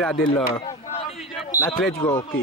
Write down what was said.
Dell'Atletico che